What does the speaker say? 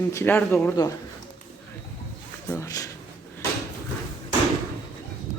Bizimkiler de orada. Var.